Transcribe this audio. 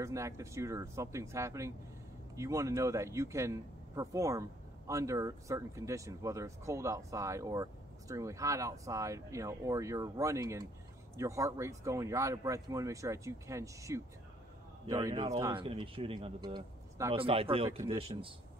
There's an active shooter or something's happening, you want to know that you can perform under certain conditions, whether it's cold outside or extremely hot outside, or you're running and your heart rate's going, you're out of breath. You want to make sure that you can shoot during those times. You're not always going to be shooting under the most ideal conditions.